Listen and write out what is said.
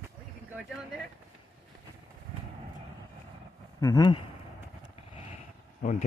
Oh, you can go down there? Mm-hmm.